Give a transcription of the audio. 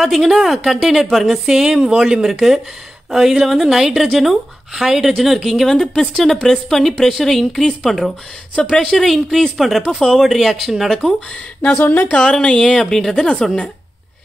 பார்த்தீங்கன்னா கண்டெய்னர் பாருங்கள், same volume இருக்குது. இதில் வந்து நைட்ரஜனும் ஹைட்ரஜனும் இருக்குது. இங்கே வந்து பிஸ்டனை ப்ரெஸ் பண்ணி ப்ரெஷரை இன்க்ரீஸ் பண்ணுறோம். ஸோ ப்ரெஷரை இன்க்ரீஸ் பண்ணுறப்ப ஃபார்வர்ட் ரியாக்ஷன் நடக்கும். நான் சொன்ன காரணம் ஏன் அப்படின்றத நான் சொன்னேன்.